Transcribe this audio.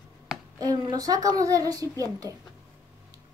Lo sacamos del recipiente.